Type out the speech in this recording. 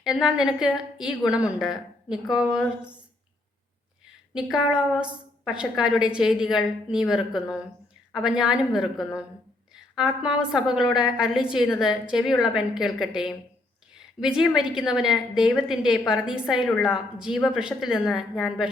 എന്നാൽ നിനക്ക് ഈ ഗുണമുണ്ട്, നിക്കോളാവോസ് പക്ഷക്കാരുടെ ചെയ്തികൾ നീ വെറുക്കുന്നു, അവ ഞാനും വെറുക്കുന്നു. ആത്മാവ് സഭകളോട് അരുളിച്ചെയ്യുന്നത് ചെവിയുള്ളവൻ കേൾക്കട്ടെ. വിജയം വരിക്കുന്നവന് ദൈവത്തിന്റെ പറുദീസായിലുള്ള ജീവവൃക്ഷത്തിൽ നിന്ന് ഞാൻ